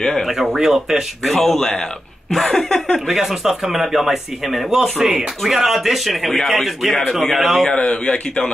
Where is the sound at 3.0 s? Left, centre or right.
Centre.